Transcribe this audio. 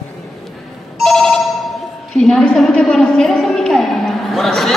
Finale salute, buonasera, sono Micaela. Buonasera.